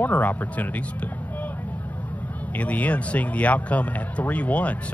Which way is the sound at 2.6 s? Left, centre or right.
Centre.